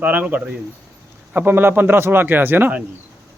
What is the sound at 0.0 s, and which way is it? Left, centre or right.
Speech, right.